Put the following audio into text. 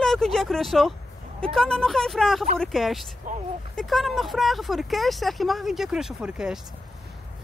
Leuke Jack Russell. Ik kan er nog één vragen voor de kerst. Ik kan hem nog vragen voor de kerst. Zeg je, mag ik een Jack Russell voor de kerst?